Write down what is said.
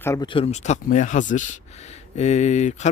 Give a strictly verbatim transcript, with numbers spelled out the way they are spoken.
Karbüratörümüz takmaya hazır. Ee,